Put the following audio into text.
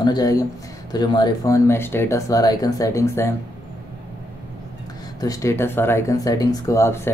हो जाएगी। तो जो हमारे फ़ोन में status bar icon settings हैं, तो status bar icon settings को आप।